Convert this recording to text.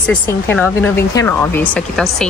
R$ 69,99. Esse aqui tá R$